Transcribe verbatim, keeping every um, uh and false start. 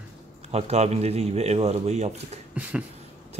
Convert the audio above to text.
Hakkı abinin dediği gibi evi arabayı yaptık.